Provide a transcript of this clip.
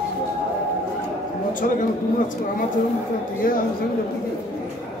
বছরে কেন 2 মাস আমার যেরকম।